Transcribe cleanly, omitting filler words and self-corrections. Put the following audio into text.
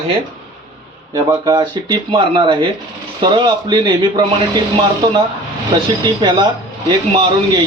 आहे. हे बघा, अशी टीप मारणार आहे. सरळ आपली नेहमीप्रमाणे टीप मारतो ना, तशी टीप ह्याला एक मारून घ्यायची.